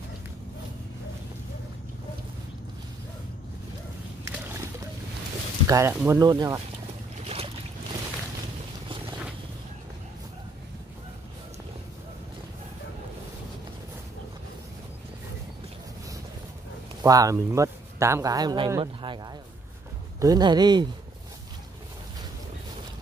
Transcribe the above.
Cái lại muốn nốt nha bạn. Qua là mình mất 8 cái, hôm nay mất 2 cái rồi. Tới này đi.